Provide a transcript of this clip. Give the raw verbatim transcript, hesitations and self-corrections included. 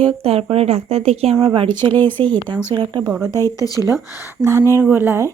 তারপরে ডাক্তার দেখিয়ে আমরা বাড়ি চলে এসে হিতাংশুর একটা বড় দায়িত্ব ছিল ধানের গোলায়।